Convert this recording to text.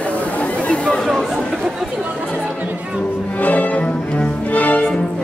Petite vengeance.